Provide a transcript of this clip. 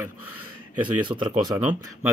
eso ya es otra cosa, ¿no?